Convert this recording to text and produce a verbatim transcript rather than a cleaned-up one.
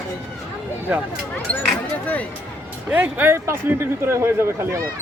যা, এই এই পাঁচ মিনিটের ভিতরে হয়ে যাবে খালি আবার।